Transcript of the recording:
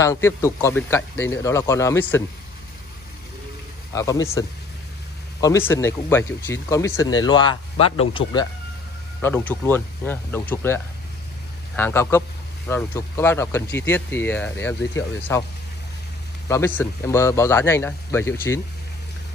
Sang tiếp tục con bên cạnh đây nữa, đó là con Mission. Con Mission. Con Mission này cũng 7,9 triệu. Con Mission này loa bát đồng trục đấy ạ. Nó đồng trục luôn nhá, đồng trục đấy ạ. Hàng cao cấp, loa đồng trục. Các bác nào cần chi tiết thì để em giới thiệu về sau. Loa Mission em báo giá nhanh đã, 7,9 triệu.